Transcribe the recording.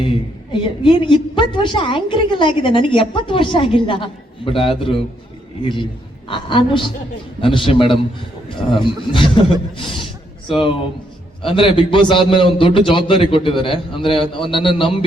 ಏನು 20 ವರ್ಷ ಆಂಕರಿಂಗ್ ಆಗಿದೆ, ನನಗೆ 70 ವರ್ಷ ಆಗಿಲ್ಲ. ಬಟ್ ಆದ್ರೂ ಇರ್ಲಿ. ಅನುಷ್. ಅನುಶ್ರೀ ಮೇಡಮ್. ಸೊ ಅಂದ್ರೆ ಬಿಗ್ ಬಾಸ್ ಆದ್ಮೇಲೆ ಒಂದು ದೊಡ್ಡ ಜವಾಬ್ದಾರಿ ಕೊಟ್ಟಿದ್ದಾರೆ. ಅಂದ್ರೆ ನನ್ನ ನಂಬಿ.